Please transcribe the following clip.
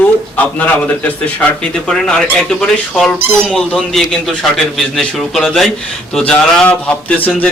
আপনারা আমাদের কাছ থেকে শার্ট নিতে পারেন। আর একেবারে স্বল্প মূলধন দিয়ে কিন্তু শার্টের বিজনেস শুরু করা যায়। তো যারা ভাবতেছেন যে